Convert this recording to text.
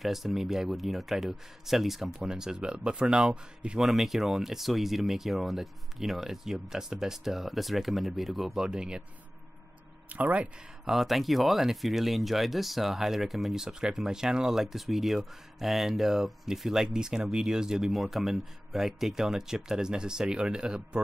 Then maybe I would, you know, try to sell these components as well. But for now, if you want to make your own, it's so easy to make your own that, you know, that's the best, that's the recommended way to go about doing it. All right, thank you all, and if you really enjoyed this, I highly recommend you subscribe to my channel or like this video. And if you like these kind of videos, there'll be more coming where I take down a chip that is necessary or a